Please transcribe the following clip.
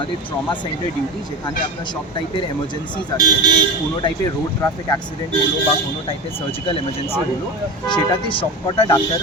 আমাদের trauma centre duty, যেখানে আপনার সব টাইপের এমার্জেন্সিজ আছে, কোনো টাইপের road traffic accident হলো বা কোনো টাইপের সার্জিক্যাল এমার্জেন্সি হলো, সেটাতে সবকটা ডাক্তার।